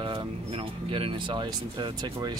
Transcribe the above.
get in his eyes and take away.